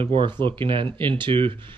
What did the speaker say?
Worth looking into.